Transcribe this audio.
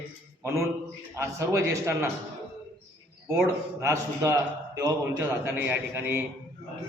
म्हणून आज सर्व ज्येष्ठांना गोड घाससुद्धा देवाभाऊंच्याच हाताने या ठिकाणी.